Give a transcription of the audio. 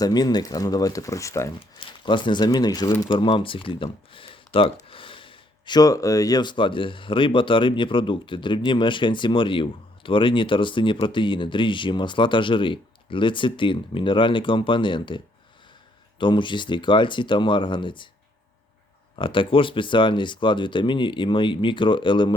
Замінник, а ну давайте прочитаємо. Класний замінник живим кормам цихлідам. Так. Що є в складі? Риба та рибні продукти, дрібні мешканці морів, тваринні та рослинні протеїни, дріжджі, масла та жири, лецитин, мінеральні компоненти, в тому числі кальцій та марганець, а також спеціальний склад вітамінів і мікроелементів.